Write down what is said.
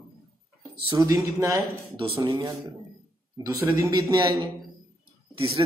शुरू दिन कितने आए? 299। दूसरे दिन भी इतने आएंगे, तीसरे।